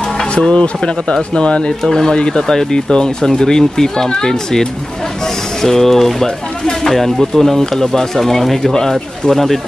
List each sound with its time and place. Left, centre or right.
0.3 s speech: left
1.8 s speech: centre